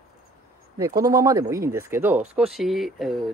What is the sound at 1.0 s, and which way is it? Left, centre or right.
Speech, centre.